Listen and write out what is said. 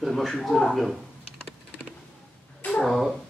Пред вашето в гърба.